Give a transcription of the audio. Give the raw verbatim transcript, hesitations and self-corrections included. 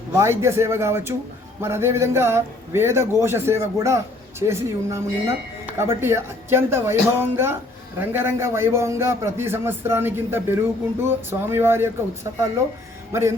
వాయిద్య సేవ కావచ్చు, మరి అదేవిధంగా వేద ఘోష సేవ కూడా చేసి ఉన్నాము నిన్న. కాబట్టి అత్యంత వైభవంగా, రంగరంగ వైభవంగా ప్రతి సంవత్సరానికి ఇంత పెరుగుకుంటూ స్వామివారి యొక్క ఉత్సవాల్లో మరి.